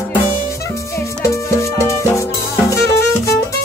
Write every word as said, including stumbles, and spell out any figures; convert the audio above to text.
(no speech)